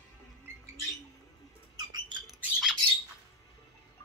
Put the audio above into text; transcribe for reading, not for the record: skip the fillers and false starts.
(no speech)